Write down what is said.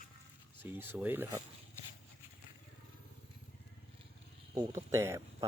สีสวยเลยครับ ปลูกตั้งแต่ประ